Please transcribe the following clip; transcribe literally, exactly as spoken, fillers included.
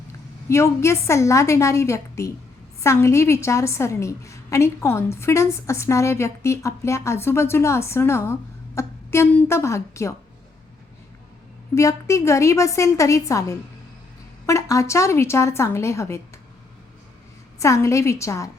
योग्य सल्ला देणारी व्यक्ती, चांगली विचारसरणी आणि कॉन्फिडन्स असणाऱ्या व्यक्ती आपल्या आजूबाजूला असणं अत्यंत भाग्य. व्यक्ती गरीब असेल तरी चालेल, पण आचार विचार चांगले हवेत. चांगले विचार.